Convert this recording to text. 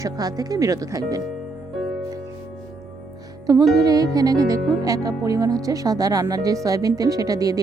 খাওয়া থেকে বিরত থাকবেন। তো বন্ধুরা, এখানে দেখুন 1 কাপ পরিমাণ হচ্ছে সাদা রান্নার যে সয়াবিন তেল সেটা দিয়ে।